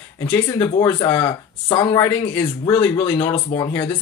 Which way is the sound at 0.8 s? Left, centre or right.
Centre.